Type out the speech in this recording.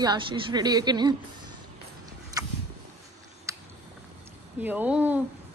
आशीष ready है कि नहीं? यो।